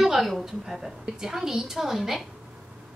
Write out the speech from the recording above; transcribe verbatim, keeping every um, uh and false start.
가격 오천팔백 원. 그치? 한 개 이천 원이네?